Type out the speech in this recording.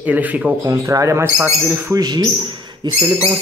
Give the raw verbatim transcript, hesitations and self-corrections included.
Ele fica ao contrário, é mais fácil dele fugir. E se ele